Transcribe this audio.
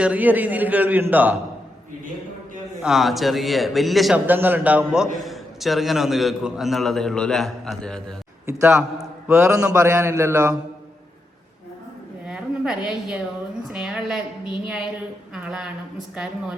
ചെറിയ രീതിയിൽ കേൾവി ഉണ്ടോ? ആ, ചെറിയ വലിയ ശബ്ദങ്ങൾ ഉണ്ടാകുമ്പോൾ ചെറുങ്ങനെ ഒന്ന് കേൾക്കും എന്നുള്ളതേ ഉള്ളൂ അല്ലേ? അതെ അതെ. ഇത്താ, വേറൊന്നും പറയാനില്ലല്ലോ? വേറൊന്നും പറയാനില്ല. ഓൻ സ്നേഹമുള്ള ദീനിയായൊരു ആളാണ്. നിസ്കാരം.